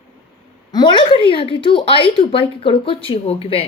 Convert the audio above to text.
ಮುಳುಗಡೆಯಾಗಿದ್ದು 5 ಬೈಕ್ಗಳು ಕೊಚ್ಚಿ ಹೋಗಿವೆ.